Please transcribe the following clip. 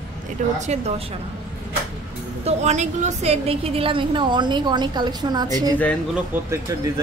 এটা হচ্ছে 10 আনা। তো অনেকগুলো সেট দেখিয়ে দিলাম, এখানে অনেক অনেক কালেকশন আছে। এই ডিজাইনগুলো প্রত্যেকটা ডিজাইন।